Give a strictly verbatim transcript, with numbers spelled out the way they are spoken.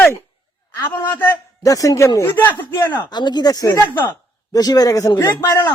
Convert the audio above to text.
এই, আপনার হাতে। দেখছেন কেমনি? কি দেখছো কি না? আপনি কি দেখছেন? কি দেখছো? বেশি বাইরে গেছেন। ঠিক মাইরালাম।